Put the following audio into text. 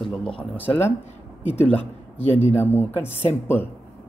Sallallahu Alaihi Wasallam. Itulah yang dinamakan sampel.